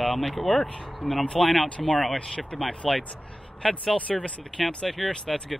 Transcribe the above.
I'll make it work. And then I'm flying out tomorrow. I shifted my flights. Had cell service at the campsite here, so that's a good